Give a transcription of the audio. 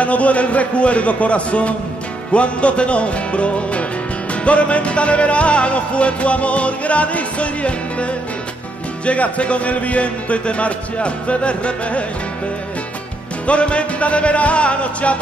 No duele el recuerdo, corazón, cuando te nombro. Tormenta de verano fue tu amor, granizo hiriente. Llegaste con el viento y te marchaste de repente. Tormenta de verano,